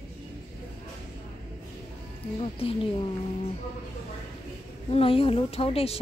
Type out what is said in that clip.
Zoo nkauj tiag li os. Lub no yog lub rhaub dej.